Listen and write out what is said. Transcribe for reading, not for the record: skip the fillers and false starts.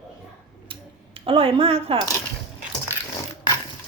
อร่อยมากค่ะ